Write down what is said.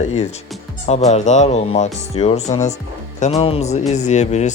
İlk haberdar olmak istiyorsanız kanalımızı izleyebilirsiniz.